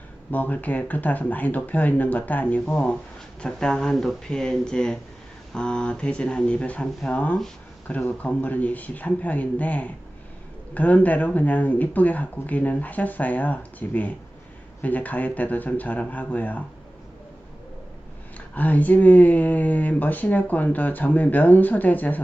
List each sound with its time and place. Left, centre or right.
0.3 s speech: left
18.3 s speech: left